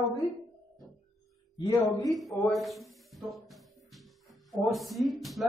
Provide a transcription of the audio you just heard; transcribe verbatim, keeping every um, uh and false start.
होगी? ये होगी O H, तो O C plus.